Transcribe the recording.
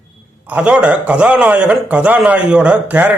அதோட கதாநாயகன் கதாநாயகியோட கேரக்டர்.